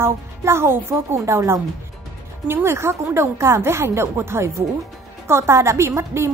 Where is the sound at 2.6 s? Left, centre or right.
Right.